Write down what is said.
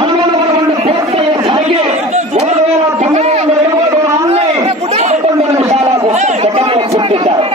పూర్తయ్యేసరికి 3920 దూరాన్ని 11 నిమిషాల 1 సెకండ్లు పూర్తి చేశారు.